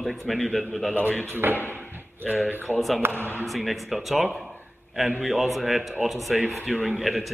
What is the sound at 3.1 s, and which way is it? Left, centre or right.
Speech, left.